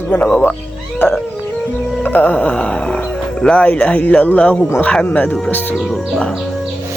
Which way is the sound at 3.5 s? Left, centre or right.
Left.